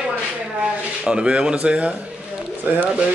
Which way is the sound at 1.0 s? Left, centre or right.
Right.